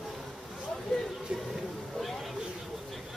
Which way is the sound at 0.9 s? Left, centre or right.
Centre.